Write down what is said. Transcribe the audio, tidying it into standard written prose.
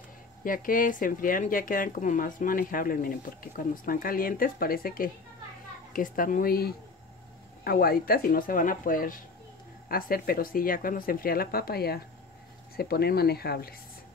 Ya que se enfrían ya quedan como más manejables, miren, porque cuando están calientes parece que están muy aguaditas y no se van a poder hacer, pero sí, ya cuando se enfría la papa ya se ponen manejables.